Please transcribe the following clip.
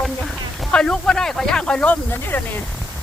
ข่อยลุกบ่ได้ ข่อยย่านข่อยล้มนั่นนี่เดี๋ยวนี้